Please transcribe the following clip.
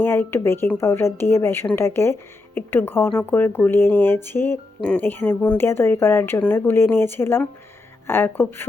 আর একটু baking powder দিয়ে বেসনটাকে একটু ঘন করে গুলিয়ে নিয়েছি। এখানে বুন্দিয়া তৈরি করার জন্য গুলিয়ে নিয়েছিলাম। আর খুব